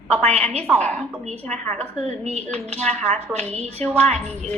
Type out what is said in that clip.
ต่อไปอันที่สองตรงนี้ใช่ไหมคะ ก็คือนีอึนใช่ไหมคะ ตัวนี้ชื่อว่านีอึน